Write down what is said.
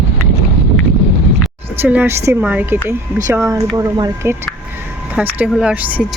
চলে আসছি মার্কেটে, বিশাল বড় মার্কেট। ফার্স্টে হলো আসছি।